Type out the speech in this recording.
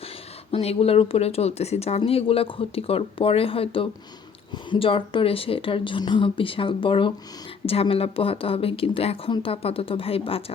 মানে এগুলোর উপরে চলতেছি। জানি এগুলা ক্ষতিকর, পরে হয়তো জ্বর টর এসে এটার জন্য বিশাল বড় ঝামেলা পোহাতে হবে, কিন্তু এখন তো আপাতত ভাই বাঁচা।